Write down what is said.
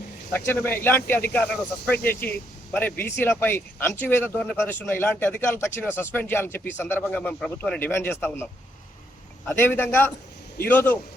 తక్షణమే ఇలాంటి అధికారులను సస్పెండ్ చేసి మరి బీసీలపై అణచివేత ధోరణి ప్రదర్శిస్తున్న ఇలాంటి అధికారులు తక్షణమే సస్పెండ్ చేయాలని చెప్పి ఈ సందర్భంగా మేము ప్రభుత్వాన్ని డిమాండ్ చేస్తా ఉన్నాం. అదేవిధంగా ఈరోజు